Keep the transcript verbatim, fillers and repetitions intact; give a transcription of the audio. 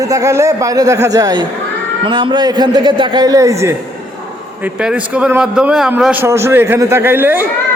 তাকাইলে বাইরে দেখা যায়, মানে আমরা এখান থেকে তাকাইলে এই যে এই প্যারিস্কোপের মাধ্যমে আমরা সরাসরি এখানে তাকাইলেই।